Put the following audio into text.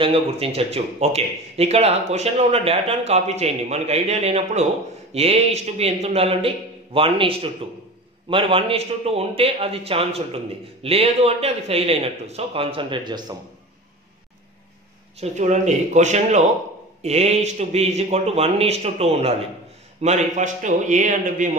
విధంగా గుర్తించవచ్చు. ఓకే, ఇక్కడ క్వశ్చన్లో ఉన్న డేటాను కాపీ చేయండి. మనకు ఐడియా లేనప్పుడు A is to be ఎంత ఉండాలండి? 1:2. మరి 1:2 ఉంటే అది ఛాన్స్ ఉంటుంది, లేదు అంటే అది ఫెయిల్ అయినట్టు. సో కాన్సన్ట్రేట్ చేస్తాం. సో చూడండి, క్వశ్చన్లో A is to B is equal to 1:2 ఉండాలి. మరి first A and B.